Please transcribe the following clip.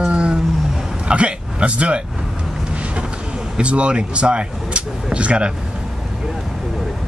Okay, let's do it. It's loading, sorry. Just gotta.